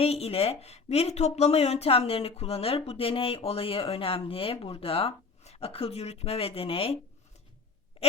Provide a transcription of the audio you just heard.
Ile veri toplama yöntemlerini kullanır. Bu deney olayı önemli burada. Akıl yürütme ve deney.